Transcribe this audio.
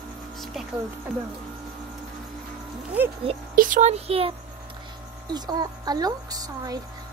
Speckled Murray. This one here is on alongside.